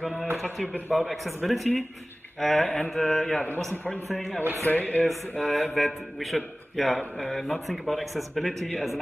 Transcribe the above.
Going to talk to you a bit about accessibility. The most important thing I would say is that we should not think about accessibility as an